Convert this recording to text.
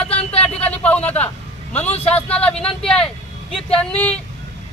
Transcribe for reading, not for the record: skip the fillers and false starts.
अंत या ठिकाणी पाहू नका. म्हणून शासनाला विनंती आहे की त्यांनी.